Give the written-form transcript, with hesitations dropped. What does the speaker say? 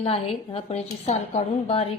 आहे. आपण याची साल काढून बारीक.